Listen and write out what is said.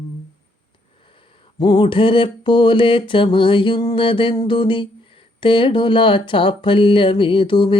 മൂഢരെപ്പോലെ ചമയുന്നതെന്തു നീ തേടൊലാ ചാഫല്യമേതുമെ.